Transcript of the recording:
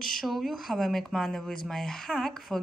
Show you how I make money with my hack for